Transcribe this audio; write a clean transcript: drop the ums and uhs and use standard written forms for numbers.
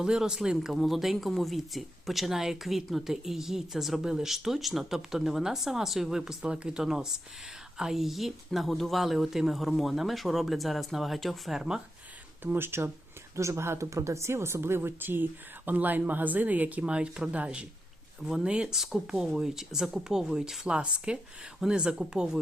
Коли рослинка в молоденькому віці починає квітнути і їй це зробили штучно, тобто не вона сама собі випустила квітонос, а її нагодували отими гормонами, що роблять зараз на багатьох фермах, тому що дуже багато продавців, особливо ті онлайн-магазини, які мають продажі, вони скуповують, закуповують фласки, вони закуповують.